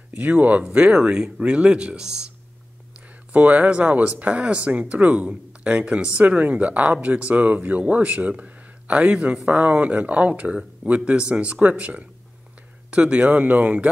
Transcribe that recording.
You are very religious. For as I was passing through and considering the objects of your worship, I even found an altar with this inscription, "To the unknown God."